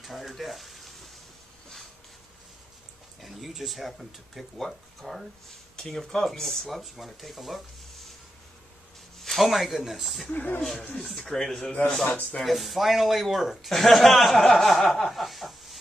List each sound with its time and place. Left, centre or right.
0.0 s frying: centre
3.2 s a man's voice: centre
9.2 s a man's voice: centre
10.3 s speech: left
10.6 s a man's voice: centre
11.9 s speech: centre
12.4 s a man's voice: centre